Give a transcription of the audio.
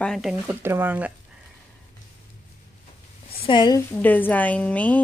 Pattern கொடுத்துருவாங்க. Self டிசைன்மே.